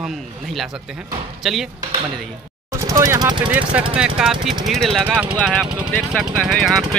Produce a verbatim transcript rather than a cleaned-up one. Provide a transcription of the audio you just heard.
हम नहीं ला सकते हैं। चलिए बने रहिए। दोस्तों यहाँ पे देख सकते हैं काफ़ी भीड़ लगा हुआ है, आप लोग देख सकते हैं यहाँ पे।